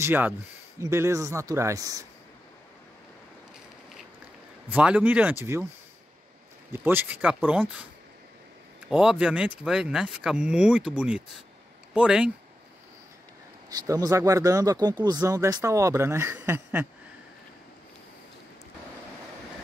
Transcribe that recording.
Em belezas naturais. Vale o mirante, viu? Depois que ficar pronto, obviamente que vai, né, ficar muito bonito. Porém, estamos aguardando a conclusão desta obra, né?